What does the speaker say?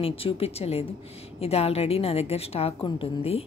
చూపించలేదు, ఇది ఆల్రెడీ నా దగ్గర స్టాక్ ఉంటుంది.